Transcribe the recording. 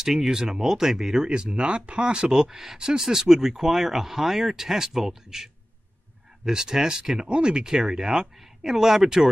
Using a multimeter is not possible since this would require a higher test voltage. This test can only be carried out in a laboratory.